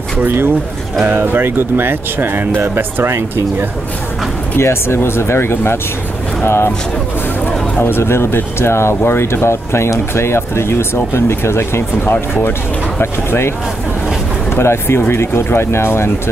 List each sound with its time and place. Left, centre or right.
1.0 s speech: right
4.6 s speech: left
7.8 s speech: left
14.5 s speech: left